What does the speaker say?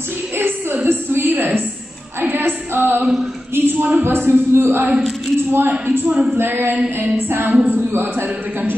She is the sweetest. I guess each one of us who flew, each one of Leren and Sam who flew outside of the country.